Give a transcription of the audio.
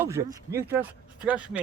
Dobrze, niech teraz Straż